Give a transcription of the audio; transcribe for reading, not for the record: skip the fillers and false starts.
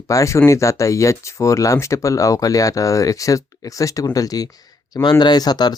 पारशिवनी जात आहे H4 लांब स्टेपल, अवकाळी 8061 क्विंटलची. किमान दर आहे 7,000.